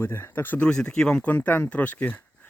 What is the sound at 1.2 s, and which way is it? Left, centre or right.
Speech, left.